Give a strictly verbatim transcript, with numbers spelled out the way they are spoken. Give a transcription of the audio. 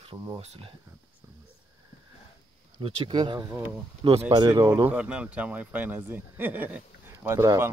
Frumosule. Lucică? Bravo. Nu-ți pare rău, nu? Cornel, cea mai faină zi. Bravo.